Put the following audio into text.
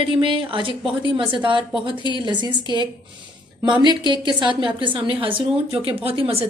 में आज एक बहुत ही मज़ेदार, बहुत ही लजीज cake, marmalade cake के साथ मैं आपके सामने हाजिर हूँ, जो कि बहुत ही मज़ेदार।